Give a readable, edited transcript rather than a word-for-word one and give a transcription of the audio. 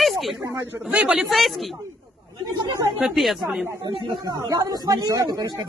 Поліцейський? Ви поліцейський? Капець, блін. Я говорю, свалил.